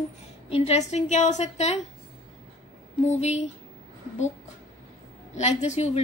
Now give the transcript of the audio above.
Interesting क्या हो सकता है? Movie, book, like this you will.